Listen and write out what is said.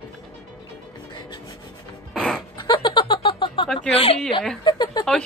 我見到啲嘢，我。